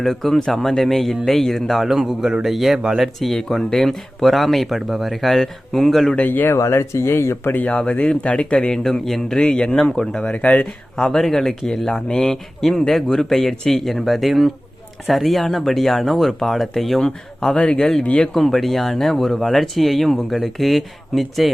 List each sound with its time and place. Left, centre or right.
0.0 s speech: centre
2.0 s speech: centre
2.7 s speech: centre
3.0 s speech: centre
6.1 s speech: left
6.6 s speech: left
7.7 s speech: left
9.4 s speech: centre
10.3 s speech: left
10.9 s speech: centre
17.6 s speech: left
18.3 s speech: centre